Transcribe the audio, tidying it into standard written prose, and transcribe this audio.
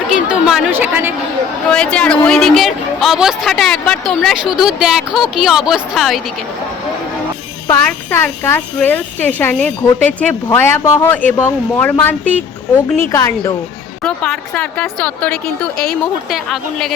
কিন্তু মানুষ এখানে রয়েছে। আর ওই দিকের অবস্থাটা একবার তোমরা শুধু দেখো কি অবস্থা ওইদিকে। Park circus rail স্টেশনে ঘটেছে ভয়াবহ এবং মর্মান্তিক অগ্নিকাণ্ড। পুরো পার্ক সার্কাস চত্বরে কিন্তু এই মুহূর্তে আগুন লেগে।